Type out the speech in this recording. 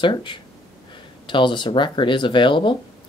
Search tells us a record is available.